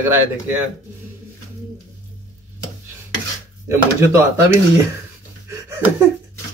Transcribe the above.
लग रहा है देखिए, ये मुझे तो आता भी नहीं है।